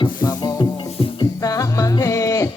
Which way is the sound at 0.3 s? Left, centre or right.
Left.